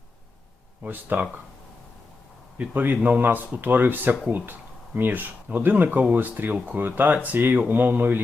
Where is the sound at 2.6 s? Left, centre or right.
Right.